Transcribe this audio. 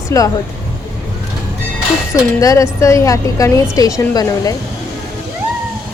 आहोत. खूप सुंदर असं ह्या ठिकाणी स्टेशन बनवलं आहे.